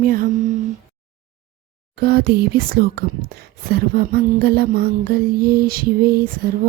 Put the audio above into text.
దుర్గాదేవి శ్లోకం. సర్వమంగళమాంగళ్యే శివే.